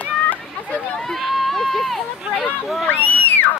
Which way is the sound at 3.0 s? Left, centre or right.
Left.